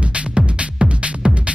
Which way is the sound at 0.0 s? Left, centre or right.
Right.